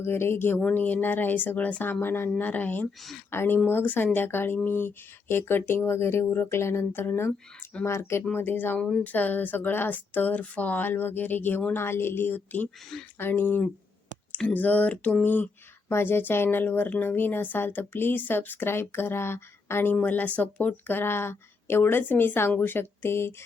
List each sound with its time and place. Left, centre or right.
0.0 s speech: left
8.3 s speech: left